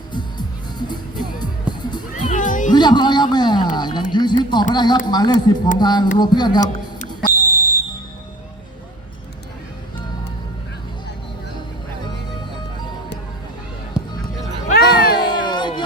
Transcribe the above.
เรียบร้อยครับแม่ยังยื้อชีวิตต่อไปได้ครับหมายเลข10ของทางรวมเพื่อนครับ